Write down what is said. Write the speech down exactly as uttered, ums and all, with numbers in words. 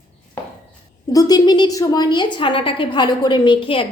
দু তিন মিনিট সময় নিয়ে ছানাটাকে ভালো করে মেখে।